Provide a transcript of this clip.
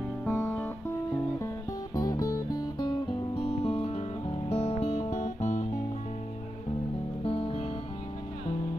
(no speech)